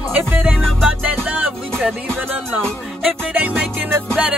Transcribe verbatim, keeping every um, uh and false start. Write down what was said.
If it ain't about that love, we could leave it alone. If it ain't making us better.